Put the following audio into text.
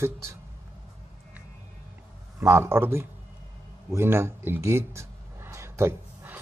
مع الأرضي، وهنا ال gate. طيب.